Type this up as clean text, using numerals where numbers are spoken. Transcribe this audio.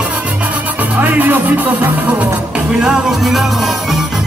Ay, Diosito santo. Cuidado, cuidado.